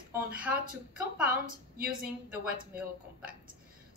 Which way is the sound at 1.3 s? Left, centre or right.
Right.